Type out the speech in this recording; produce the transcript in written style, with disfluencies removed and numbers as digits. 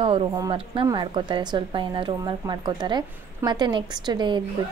ಅವರು ಹೋಮ್ವರ್ಕ್ನ ಮಾಡ್ಕೋತಾರೆ, ಸ್ವಲ್ಪ ಏನಾದರೂ ಹೋಮ್ವರ್ಕ್ ಮಾಡ್ಕೋತಾರೆ. ಮತ್ತು ನೆಕ್ಸ್ಟ್ ಡೇ ಇದ್ಬಿಟ್ಟು.